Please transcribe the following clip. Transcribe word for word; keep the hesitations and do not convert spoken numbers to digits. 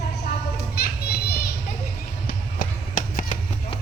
স্বাগত।